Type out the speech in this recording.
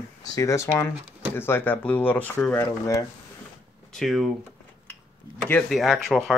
See this one? It's like that blue little screw right over there. To get the actual hard